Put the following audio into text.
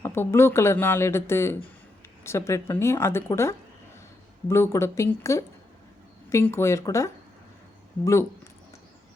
அப்போ blue colour 4 எடுத்து separate பண்ணி அது கூட ப்ளூ கூட pink, pink wire கூட ப்ளூ.